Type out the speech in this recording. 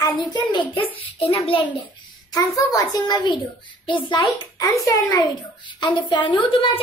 And you can make this in a blender. Thanks for watching my video. Please like and share my video. And if you are new to my